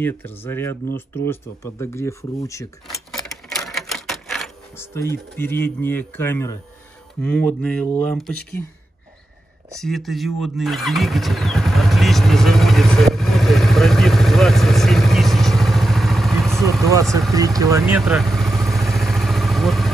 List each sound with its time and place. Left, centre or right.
0.0 s speech: centre
3.1 s typewriter: centre
5.1 s speech: centre
9.8 s vehicle: centre
17.3 s vehicle: centre